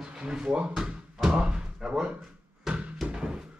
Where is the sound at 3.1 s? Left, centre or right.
Right.